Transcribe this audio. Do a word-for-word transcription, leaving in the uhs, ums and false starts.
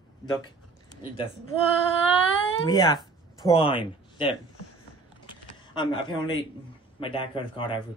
Look, it does. What? We have Prime. There. Um, apparently my dad could have called every.